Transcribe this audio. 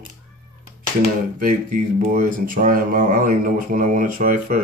Finna vape these boys and try them out. I don't even know which one I want to try first.